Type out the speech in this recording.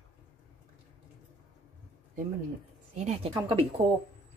Để mình xé ra cho không có bị khô.